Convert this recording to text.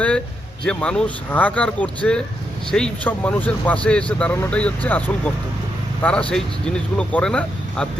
যে মানুষ হাহাকার করছে সেই সব মানুষের পাশে এসে দাঁড়ানোটাই হচ্ছে আসল কর্তব্য। তারা সেই জিনিসগুলো করে না। আর।